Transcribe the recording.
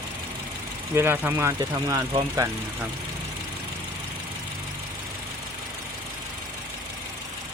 เวลาทำงานจะทำงานพร้อมกันนะครับ